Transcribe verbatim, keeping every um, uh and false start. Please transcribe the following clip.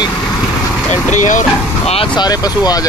Entry है और आज सारे पशु आ जाए।